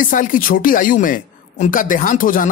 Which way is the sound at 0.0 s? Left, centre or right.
Left.